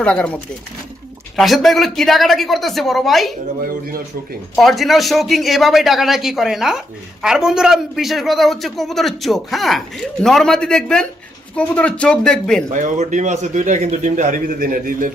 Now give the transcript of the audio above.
টাকার মধ্যে। রাশেদ ভাই, এগুলো কি ডাকাডাকি করতেছে বড় ভাই? এটা ভাই original shocking. Original shocking, এভাবেই ডাকাডাকি করে না। আর বন্ধুরা, বিশেষ কথা হচ্ছে কবুতরের চোখ, হ্যাঁ, নর্মাদি দেখবেন, কবুতরের চোখ দেখবেন। ভাই ওগো ডিম আছে দুইটা, কিন্তু ডিমটা হারিয়ে দিতে দিই না, দিলে।